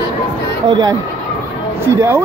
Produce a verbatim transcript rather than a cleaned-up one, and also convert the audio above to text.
Okay. She did. Oh,